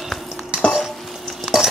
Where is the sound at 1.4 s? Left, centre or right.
Centre.